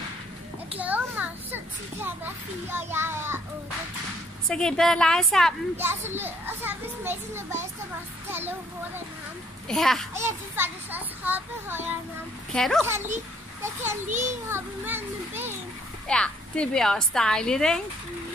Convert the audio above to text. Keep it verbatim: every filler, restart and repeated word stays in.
Jeg glæder mig så til, at han er fire, og jeg er otte. Så kan I bedre lege sammen. Ja, så lø- og så hvis Mason løber efter mig, så kan jeg løbe hurtigere end ham. Ja. Og jeg kan faktisk også hoppe højere end ham. Kan du? Jeg kan lige, jeg kan lige hoppe mellem mine ben. Ja, det bliver også dejligt, ikke?